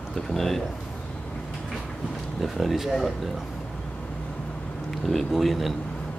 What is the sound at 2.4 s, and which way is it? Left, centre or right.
Speech, centre.